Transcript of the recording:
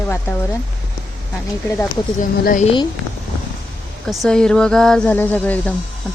वातावरण. आणि इकडे दाखवतो तुम्हाला ही कसं हिरवगार झालंय सगळं एकदम.